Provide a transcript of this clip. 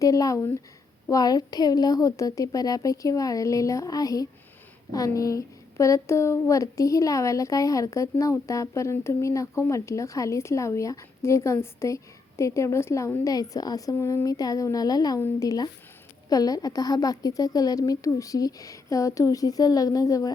ते लावून वाळत ठेवलं होतं, ते बऱ्यापैकी वाळलेलं आहे. आणि परत वरतीही लावायला काही हरकत नव्हता, परंतु मी नको म्हटलं, खालीच लावूया, जे गंजते ते तेवढंच लावून द्यायचं असं म्हणून मी त्या दोनाला लावून दिला कलर. आता हा बाकीचा कलर मी तुळशीचं लग्न जवळ.